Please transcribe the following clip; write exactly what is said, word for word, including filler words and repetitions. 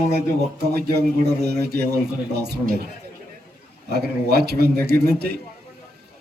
అయితే ఒక్క ఉద్యోగం కూడా రిజర్వ్ చేయవలసిన అవసరం లేదు. అక్కడ వాచ్మెన్ దగ్గర నుంచి.